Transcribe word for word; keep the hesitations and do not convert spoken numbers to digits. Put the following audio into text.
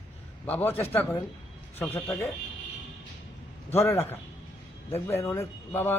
বাবাও চেষ্টা করেন সংসারটাকে ধরে রাখা। দেখবেন অনেক বাবা।